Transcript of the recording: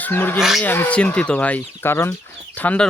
মুরগি নিয়ে আমি চিন্তিত ভাই, কারণ ঠান্ডার।